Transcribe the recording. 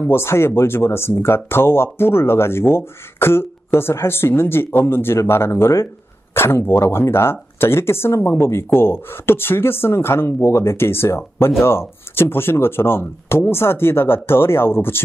가능보어 사이에 뭘 집어넣습니까? the와 뿔을 넣어가지고 그것을 할 수 있는지 없는지를 말하는 거를 가능보어라고 합니다. 자, 이렇게 쓰는 방법이 있고 또 즐겨 쓰는 가능보어가 몇 개 있어요. 먼저 지금 보시는 것처럼 동사 뒤에다가 dirty out을.